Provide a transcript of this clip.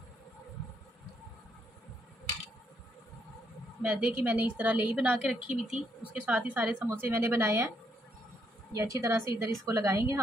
मैदे की मैंने इस तरह लेई बना के रखी हुई थी, उसके साथ ही सारे समोसे मैंने बनाए हैं। ये अच्छी तरह से इधर इसको लगाएंगे हम।